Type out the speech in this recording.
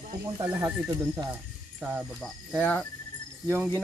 Pupunta lahat ito doon sa baba. Kaya yung